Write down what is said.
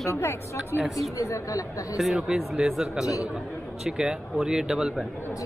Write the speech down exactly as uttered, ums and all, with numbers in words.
का extra three rupees laser का लगता है। Three rupees laser का लगेगा, ठीक है। और ये डबल पेन।